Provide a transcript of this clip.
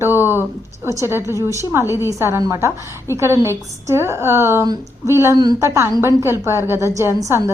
వచ్చేటట్లు చూసి మళ్ళీ తీసారనమాట. ఇక్కడ నెక్స్ట్ వీళ్ళంతా ట్యాంక్ బండ్కి వెళ్ళిపోయారు కదా జెంట్స్ అందరూ.